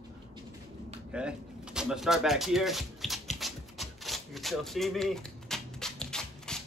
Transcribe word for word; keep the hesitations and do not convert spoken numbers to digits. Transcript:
Okay, I'm gonna start back here. You can still see me.